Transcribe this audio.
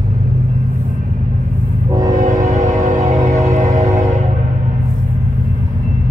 (no speech)